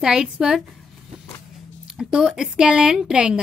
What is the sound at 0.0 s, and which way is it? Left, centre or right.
Speech, centre.